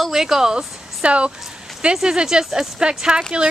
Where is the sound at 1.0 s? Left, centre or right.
Right.